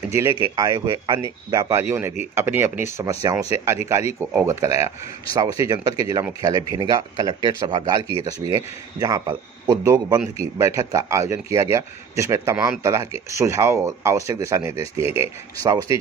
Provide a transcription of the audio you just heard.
जिले के आए हुए अन्य व्यापारियों ने भी अपनी अपनी समस्याओं से अधिकारी को अवगत कराया। श्रावस्ती जनपद के जिला मुख्यालय भिनगा कलेक्ट्रेट सभागार की ये तस्वीरें, जहां पर उद्योग बंध की बैठक का आयोजन किया गया, जिसमें तमाम तरह के सुझाव और आवश्यक दिशा निर्देश दिए गए। श्रावस्ती।